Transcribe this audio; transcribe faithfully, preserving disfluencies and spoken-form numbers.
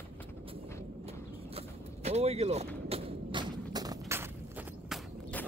ওই গেল।